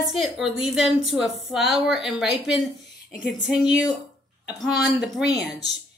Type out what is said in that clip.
Or leave them to a flower and ripen and continue upon the branch.